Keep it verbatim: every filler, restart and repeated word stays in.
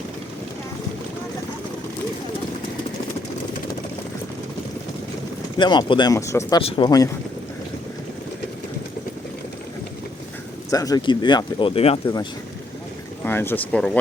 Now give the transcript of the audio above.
Йдемо, подивимось, що з перших вагонів. Це вже який дев'ятий. О, дев'ятий, значить. А, вже скоро.